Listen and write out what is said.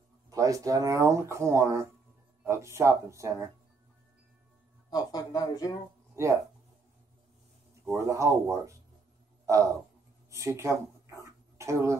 Place down there on the corner of the shopping center. Oh, fucking Dollar General? Yeah. Where the hole works. She come tooling.